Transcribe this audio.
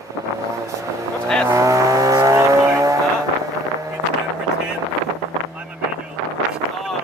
What's S? Sport mode. It's to pretend I'm a manual. Oh.